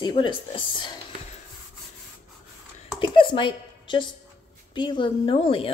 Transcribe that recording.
See, what is this? I think this might just be linoleum.